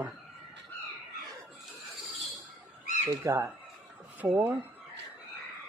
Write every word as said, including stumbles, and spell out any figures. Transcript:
They got four.